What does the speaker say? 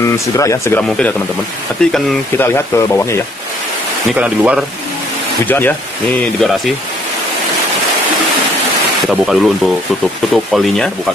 segera ya, segera mungkin ya teman-teman. Nanti kan kita lihat ke bawahnya ya. Ini karena di luar hujan ya, ini di garasi. Kita buka dulu untuk tutup olinya, buka.